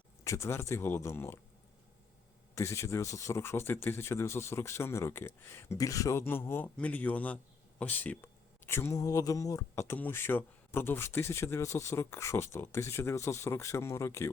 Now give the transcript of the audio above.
Четвертий голодомор. 1946-1947 роки. Більше 1 мільйона осіб. Чому голодомор? А тому, що впродовж 1946-1947 років.